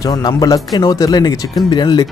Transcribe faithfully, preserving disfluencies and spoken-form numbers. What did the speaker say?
நம்ம லக்கு என்னவோ தெரியல, இன்னைக்கு சிக்கன் பிரியாணி லெக்.